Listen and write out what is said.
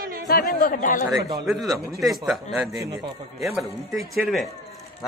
స్వామి ఇంకొక డాలర్. సరే వెతుకుదాం, ఉంటే ఇస్తా. ఏం మళ్ళీ ఉంటే ఇచ్చేయడమే.